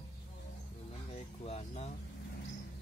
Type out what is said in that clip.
Burungan kayak iguana.